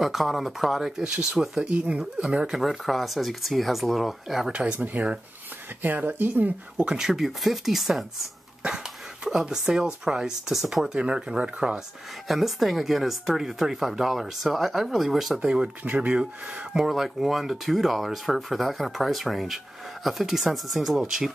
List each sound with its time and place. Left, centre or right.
0.0 s speech: centre
1.0 s speech: right
1.7 s speech: right
2.2 s speech: centre
2.5 s speech: centre
4.5 s speech: right
4.7 s speech: right
6.9 s speech: centre
12.3 s speech: centre
15.4 s speech: centre
15.8 s speech: right
16.7 s speech: centre